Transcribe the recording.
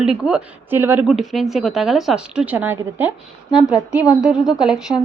ಗೋಲ್ಡಿಗೂ ಸಿಲ್ವರ್ಗೂ ಡಿಫ್ರೆನ್ಸೇ ಗೊತ್ತಾಗಲ್ಲ. ಸೊ ಅಷ್ಟು ಚೆನ್ನಾಗಿರುತ್ತೆ. ನಾನು ಪ್ರತಿ ಒಂದರದ್ದು ಕಲೆಕ್ಷನ್.